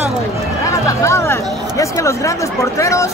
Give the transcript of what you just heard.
Gran atajada. Y es que los grandes porteros.